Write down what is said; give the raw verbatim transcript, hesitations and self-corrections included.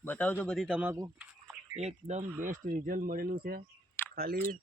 બતાવજો બધી તમાકુ, એકદમ બેસ્ટ રિઝલ્ટ મળેલું છે. ખાલી.